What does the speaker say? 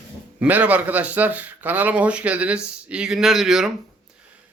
Merhaba arkadaşlar, kanalıma hoş geldiniz. İyi günler diliyorum.